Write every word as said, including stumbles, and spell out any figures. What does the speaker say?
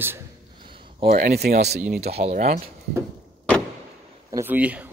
Or anything else that you need to haul around. And if we